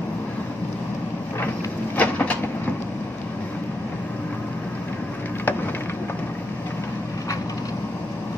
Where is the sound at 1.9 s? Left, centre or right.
Left.